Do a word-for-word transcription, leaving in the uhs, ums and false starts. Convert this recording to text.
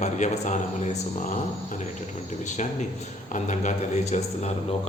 పర్యవసానములే సుమా అనేటటువంటి విషయాన్ని అందంగా తెలియజేస్తున్నారు. లోక.